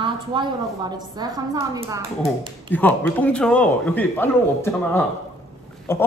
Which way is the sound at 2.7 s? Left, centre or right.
Centre.